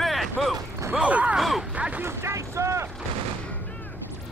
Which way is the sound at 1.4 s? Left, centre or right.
Centre.